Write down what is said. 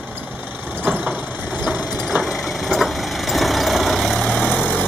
(no speech)